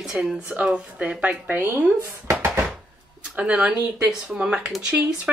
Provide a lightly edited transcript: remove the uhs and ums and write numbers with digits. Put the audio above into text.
Tins of the baked beans. And then I need this for my mac and cheese.